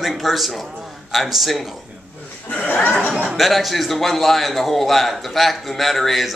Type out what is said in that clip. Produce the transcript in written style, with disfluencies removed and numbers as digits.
Something personal. I'm single. That actually is the one lie in the whole act. The fact of the matter is,